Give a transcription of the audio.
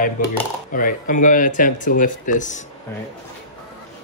Booger. All right, I'm going to attempt to lift this. All right.